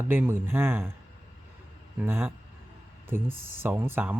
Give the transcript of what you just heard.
ด้วย 15,000นะฮะ ถึง 2-3